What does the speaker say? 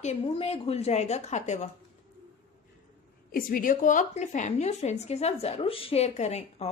के मुंह में घुल जाएगा खाते वक्त। इस वीडियो को आप अपने फैमिली और फ्रेंड्स के साथ ज़रूर शेयर करें।